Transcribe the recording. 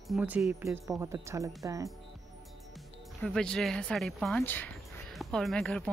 मुझे ये प्लेस बहुत अच्छा लगता है। बज रहे हैं 5:30 और मैं घर।